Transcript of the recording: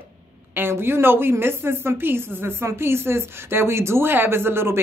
And you know, we missing some pieces, and some pieces that we do have is a little bit